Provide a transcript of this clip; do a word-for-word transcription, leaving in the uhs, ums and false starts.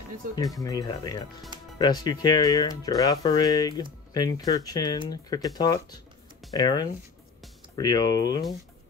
It's okay. You can make it happen, yeah. Rescue Carrier, Girafarig, Pincurchin, Kricketot, Aaron, Riolu,